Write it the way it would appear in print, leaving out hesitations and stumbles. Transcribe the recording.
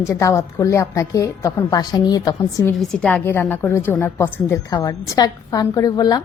যে দাওয়াত করলে আপনাকে তখন বাসায় নিয়ে তখন সিমের বিচিটা আগে রান্না করবে যে ওনার পছন্দের খাবার। যাক, ফান করে বললাম।